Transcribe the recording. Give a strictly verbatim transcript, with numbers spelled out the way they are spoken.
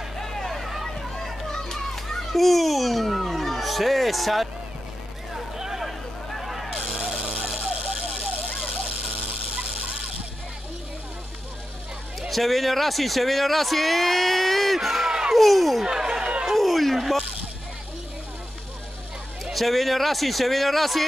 Uh, César. Se viene Racing, se viene Racing. Uh, uy, se viene Racing, se viene Racing.